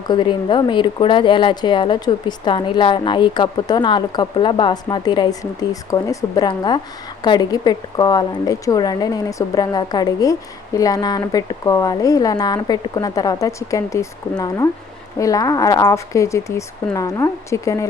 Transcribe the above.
కుదిరిందో మీరు కూడా ఎలా చేయాలో చూపిస్తాను. ఇలా ఈ కప్పుతో 4 కప్పుల బాస్మతి రైస్ని తీసుకొని శుభ్రంగా కడిగి పెట్టుకోవాలండి. చూడండి, నేను శుభ్రంగా కడిగి ఇలా నానబెట్టుకోవాలి. ఇలా నానబెట్టుకున్న తర్వాత చికెన్ తీసుకున్నాను. ఇలా హాఫ్ కేజీ తీసుకున్నాను చికెన్.